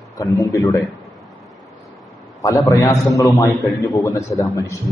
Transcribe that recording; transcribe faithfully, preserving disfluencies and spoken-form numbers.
കൺമുമ്പിലൂടെ പല പ്രയാസങ്ങളുമായി കഴിഞ്ഞു പോകുന്ന ചില മനുഷ്യർ.